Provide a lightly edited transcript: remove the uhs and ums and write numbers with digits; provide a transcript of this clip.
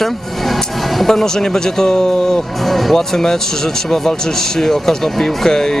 Na pewno, że nie będzie to łatwy mecz, że trzeba walczyć o każdą piłkę.